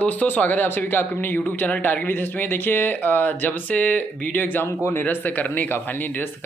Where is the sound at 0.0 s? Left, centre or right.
Left.